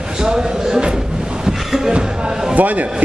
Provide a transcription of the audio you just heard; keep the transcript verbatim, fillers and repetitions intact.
Ваня.